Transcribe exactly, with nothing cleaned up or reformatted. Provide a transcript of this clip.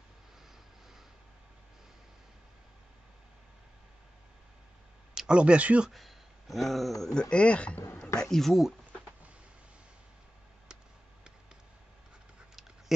Alors bien sûr, euh, le R, ben, il vaut